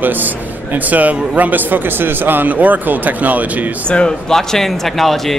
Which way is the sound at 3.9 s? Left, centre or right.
Left.